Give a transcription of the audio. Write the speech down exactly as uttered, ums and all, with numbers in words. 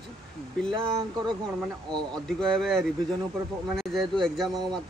ପିଲାଙ୍କର କ'ଣ ମାନେ ଅ- ଅଧିକ ଏବେ ରିଭିଜନ ଉପରେ ଫ- ମାନେ ଯେହେତୁ ଏକ୍ଜାମ୍ ଆଉ ମାତ୍ର।